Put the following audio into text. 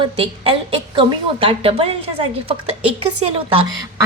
मध्ये एल एक कमी होता, डबल एलच्या जागी फक्त एकच एल होता.